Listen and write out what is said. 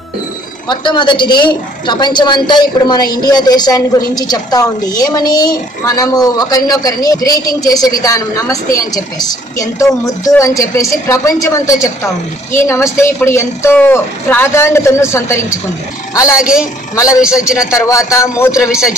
మొట్టమొదటిది, ప్రపంచమంతా ఇప్పుడు మన ఇండియా దేశాన్ని గురించి చెప్తా ఉంది. ఏమని? మనము ఒకరినొకరిని గ్రీటింగ్ చేసే విధానం నమస్తే అని చెప్పేసి, ఎంతో ముద్దు అని చెప్పేసి ప్రపంచమంతా చెప్తా ఉంది. ఈ నమస్తే ఇప్పుడు ఎంతో ప్రాధాన్యతను సంతరించుకుంది. అలాగే మల విసర్జన తర్వాత మూత్ర విసర్జన.